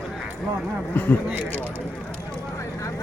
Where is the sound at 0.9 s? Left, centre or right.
Left.